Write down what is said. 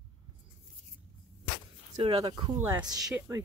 See what other cool ass shit we